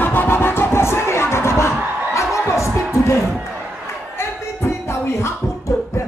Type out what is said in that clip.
I want to speak today. Anything that will happen to them.